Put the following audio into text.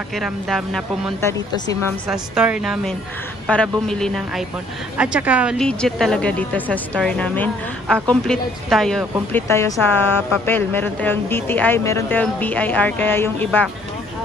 Pakiramdam na pumunta dito si ma'am sa store namin para bumili ng iPhone. At saka legit talaga dito sa store namin. Complete tayo sa papel. Meron tayong DTI, meron tayong BIR, kaya yung iba.